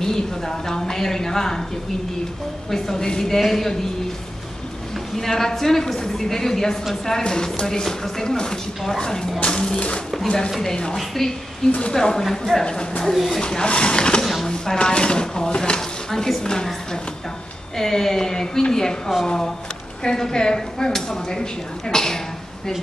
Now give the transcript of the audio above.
Mito da Omero in avanti, e quindi questo desiderio di narrazione, questo desiderio di ascoltare delle storie che proseguono, che ci portano in mondi diversi dai nostri, in cui però poi noi possiamo in qualche modo rispecchiarci, possiamo imparare qualcosa anche sulla nostra vita. E quindi ecco, credo che poi non so, magari uscirà anche nel